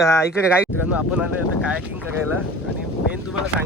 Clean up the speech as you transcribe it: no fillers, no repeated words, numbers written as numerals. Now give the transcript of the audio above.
हा इकडे काय मित्रांनो, आपण आलोय आता कायाकिंग करायला आणि मेन तुम्हाला सांग.